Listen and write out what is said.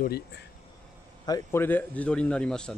撮り。はい、これで自撮りになりました。